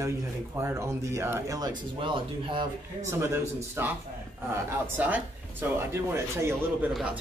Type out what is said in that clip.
You had inquired on the LX as well. I do have some of those in stock outside. So I did want to tell you a little bit about